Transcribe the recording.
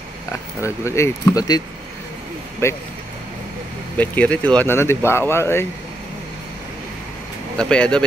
Ah, berarti back kiri tiluanana di bawah euy. Tapi Edo.